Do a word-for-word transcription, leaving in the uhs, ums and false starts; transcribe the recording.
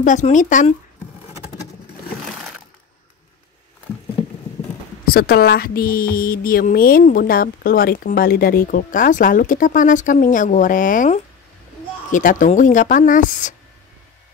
belas menitan. Setelah didiemin, Bunda keluarin kembali dari kulkas, lalu kita panaskan minyak goreng. Kita tunggu hingga panas.